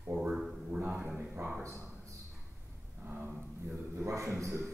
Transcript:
Or we're not going to make progress on this. The Russians have